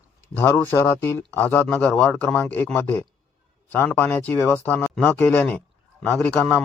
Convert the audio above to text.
धारूर शहरातील आझादनगर वार्ड क्रमांक 1 मध्ये सांडपाण्याची व्यवस्था न केल्याने नागरिकांना.